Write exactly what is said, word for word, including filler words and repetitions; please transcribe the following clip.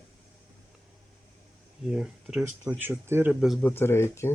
Є триста чотири без батарейки.